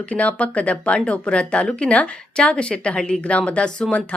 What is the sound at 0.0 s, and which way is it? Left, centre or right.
A woman's voice, left.